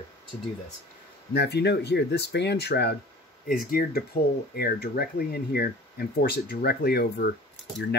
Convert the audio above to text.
to do this. Now, if you note here, this fan shroud is geared to pull air directly in here and force it directly over your